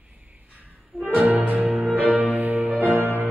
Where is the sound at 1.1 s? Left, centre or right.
Right.